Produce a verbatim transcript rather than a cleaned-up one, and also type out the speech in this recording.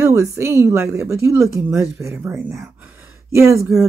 With seeing you like that, but you looking much better right now. Yes, girl.